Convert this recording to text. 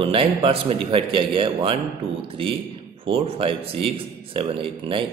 9 parts में divide किया गया है, 1 2 3 4 5 6 7 8 9।